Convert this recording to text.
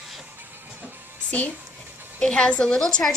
See? It has a little charger.